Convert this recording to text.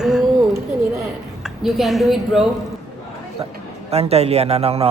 แค่นี้แหละ You can do it, bro. ตั้งใจเรียนนะน้องๆ